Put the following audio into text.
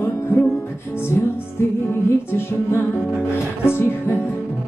Вокруг звезды и тишина, тихо.